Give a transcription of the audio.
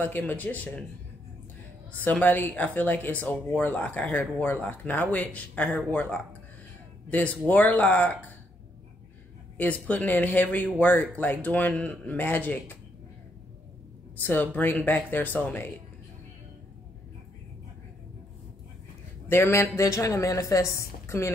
Fucking magician. Somebody, I feel like it's a warlock. I heard warlock, not witch. I heard warlock. This warlock is putting in heavy work, like doing magic to bring back their soulmate. They're trying to manifest communication.